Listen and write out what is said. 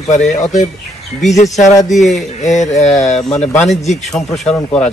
পারে। অতএব বীজের চারা দিয়ে এর মানে বাণিজ্যিক সম্প্রসারণ করা।